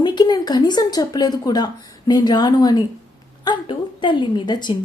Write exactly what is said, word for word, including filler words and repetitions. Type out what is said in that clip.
భూమికి నేను కనీసం చెప్పలేదు కూడా నేను రాను అని అంటూ తల్లి మీద చింది.